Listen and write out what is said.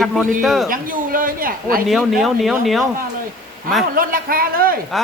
มอนิเตอร์ ยังอยู่เลยเนี่ย โอ้เหนียวเหนียวเหนียวเหนียว มากเลย มา เอาลดราคาเลย